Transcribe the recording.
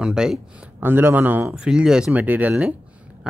ఉంటాయి. అందులో మనం ఫిల్ చేసి మెటీరియల్ని.